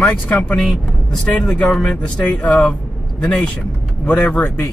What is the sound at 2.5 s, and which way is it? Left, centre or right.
Speech, left.